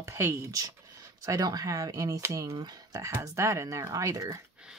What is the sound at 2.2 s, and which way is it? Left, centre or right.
Speech, right.